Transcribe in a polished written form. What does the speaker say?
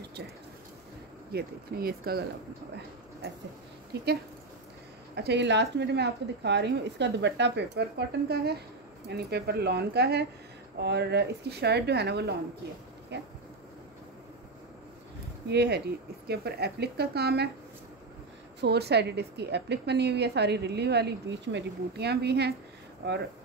ये देख लें, ये इसका गला बना हुआ है ऐसे, ठीक है। अच्छा, ये लास्ट में जो मैं आपको दिखा रही हूँ, इसका दुपट्टा पेपर कॉटन का है, यानी पेपर लॉन का है, और इसकी शर्ट जो है ना वो लॉन की है, ठीक है। ये है जी, इसके ऊपर एप्लिक का काम है, फोर साइडेड इसकी एप्लिक बनी हुई है, सारी रिली वाली, बीच में जी बूटियाँ भी हैं और।